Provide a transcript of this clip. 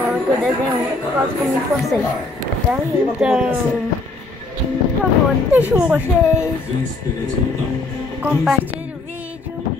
Que eu desenho muito por causa que eu me forcei, tá? Então, por favor, deixa um gostei, compartilhe o vídeo.